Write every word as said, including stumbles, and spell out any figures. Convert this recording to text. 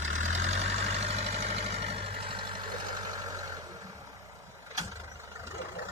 (no speech)